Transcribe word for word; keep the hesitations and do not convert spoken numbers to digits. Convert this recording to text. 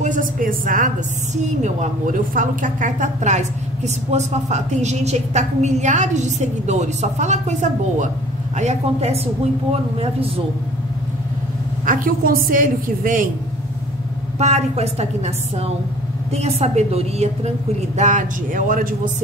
Coisas pesadas, sim, meu amor, eu falo que a carta traz. Porque se fosse pra falar, tem gente aí que tá com milhares de seguidores, só fala coisa boa. Aí acontece o ruim, pô, não me avisou. Aqui o conselho que vem, pare com a estagnação, tenha sabedoria, tranquilidade, é hora de você